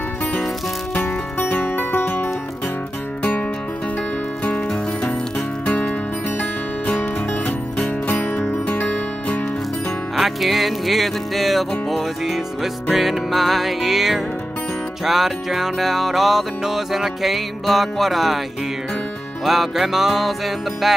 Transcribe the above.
I can hear the devil, boys, he's whispering in my ear. Try to drown out all the noise and I can't block what I hear. While Grandma's in the back.